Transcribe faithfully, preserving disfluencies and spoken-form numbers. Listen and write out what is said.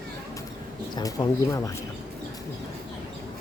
ช้างฟ้องยิ้มอาวัตครับ